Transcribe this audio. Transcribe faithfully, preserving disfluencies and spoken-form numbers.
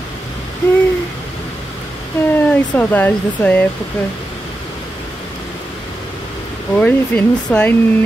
Ai, saudade dessa época. Hoje, filho, não sai.